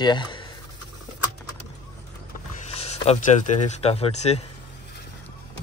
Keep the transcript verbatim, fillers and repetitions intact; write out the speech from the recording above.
अब चलते हैं फटाफट से।